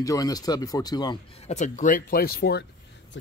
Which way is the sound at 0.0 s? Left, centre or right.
Centre.